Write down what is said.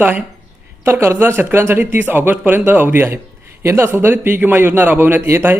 आहे. तर कर्जदार शेतकऱ्यांसाठी 30 ऑगस्टपर्यंत अवधी आहे. यंदा सुधारित पीक विमा योजना राबवण्यात येत आहे.